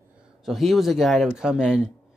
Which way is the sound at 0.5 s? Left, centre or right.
Centre.